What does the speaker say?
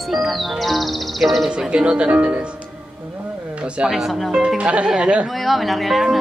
¿Qué tenés? ¿En qué nota la tenés? O sea, Por eso no tengo idea. Es nueva, me la regalaron.